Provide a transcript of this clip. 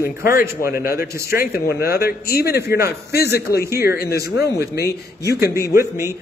Encourage one another, to strengthen one another. Even if you're not physically here in this room with me, you can be with me.